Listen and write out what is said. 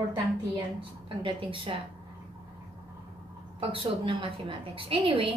Importante yan pagdating sa pag-solve ng mathematics. Anyway,